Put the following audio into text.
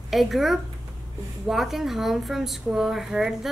A group walking home from school heard the